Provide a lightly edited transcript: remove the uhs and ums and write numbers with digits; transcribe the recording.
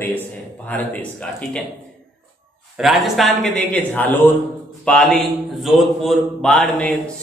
देश है, भारत देश का, ठीक है। राजस्थान के देखिए झालोर, पाली, जोधपुर, बाड़मेर,